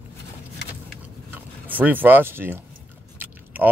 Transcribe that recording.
Free Frosty.